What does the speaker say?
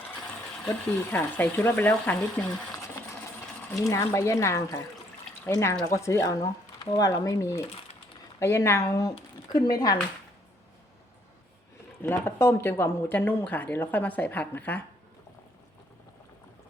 รสดีค่ะ ใส่ชูรสไปแล้วค่ะนิดนึง อันนี้น้ำใบยะนางค่ะ ใบยะนางเราก็ซื้อเอาเนาะเพราะว่าเราไม่มี ใบยะนางขึ้นไม่ทัน แล้วก็ต้มจนกว่าหมูจะนุ่มค่ะ เดี๋ยวเราค่อยมาใส่ผักนะคะ